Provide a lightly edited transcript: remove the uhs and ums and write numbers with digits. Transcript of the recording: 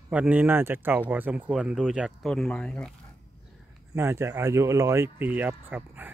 วัดนี้น่าจะเก่าพอสมควรดูจากต้นไม้ก็ น่าจะอายุ100 ปีอัพครับ